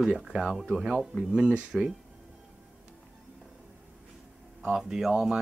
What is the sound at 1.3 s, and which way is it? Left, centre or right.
Speech, centre.